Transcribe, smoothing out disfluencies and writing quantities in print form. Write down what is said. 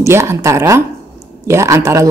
Dia antara ya, antara.